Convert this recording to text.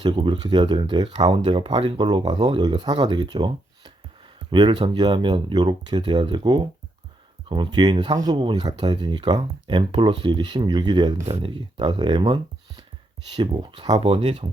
제곱 이렇게 돼야 되는데 가운데가 8인 걸로 봐서 여기가 4가 되겠죠. 얘를 전개하면 이렇게 돼야 되고 그러면 뒤에 있는 상수 부분이 같아야 되니까 m 플러스 1이 16이 돼야 된다는 얘기. 따라서 m은 15, 4번이 정답.